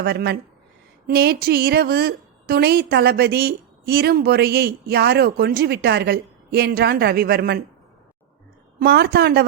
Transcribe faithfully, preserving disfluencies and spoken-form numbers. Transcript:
வர்மன். நேற்று இரவு துணை தளபதி இரும்பொறையை யாரோ கொன்றுவிட்டார்கள் என்றான் ரவிவர்மன். மார்த்தாண்ட.